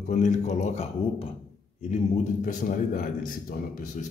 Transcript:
Quando ele coloca a roupa, ele muda de personalidade, ele se torna uma pessoa.